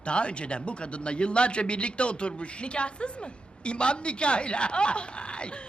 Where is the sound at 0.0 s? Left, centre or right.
Left.